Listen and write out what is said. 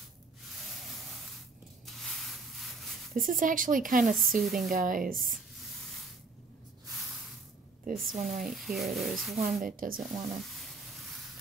This is actually kind of soothing, guys. This one right here, there's one that doesn't want to.